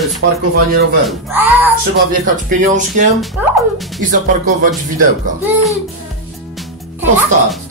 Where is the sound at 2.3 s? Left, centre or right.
Right.